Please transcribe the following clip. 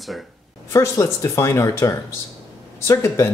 First, let's define our terms. Circuit bender.